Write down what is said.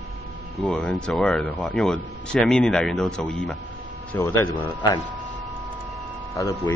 如果用轴2的话，因为我现在命令来源都是轴1嘛，所以我再怎么按，它都不会。